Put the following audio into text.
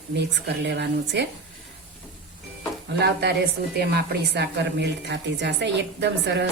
Mix કરી લેવાનું છે. હલાવતા રહેશું તેમ આપણી સાકર મેલ્ટ થતી જશે એકદમ સરસ.